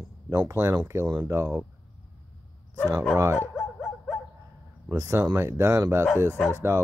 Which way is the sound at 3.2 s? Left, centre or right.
Right.